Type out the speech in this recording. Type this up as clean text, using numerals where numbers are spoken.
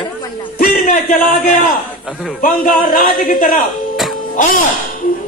फिर मैं चला गया बंगाल राज्य की तरफ और।